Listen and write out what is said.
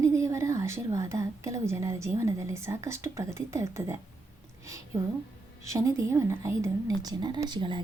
ಶನಿದೇವರ ಆಶೀರ್ವಾದ ಕೆಲವು ಜನರ ಜೀವನದಲ್ಲಿ ಸಾಕಷ್ಟು ಪ್ರಗತಿ ತರುತ್ತದೆ. ಇವು ಶನಿದೇವನ 5 ನೆಚ್ಚಿನ ರಾಶಿಗಳಾಗಿವೆ.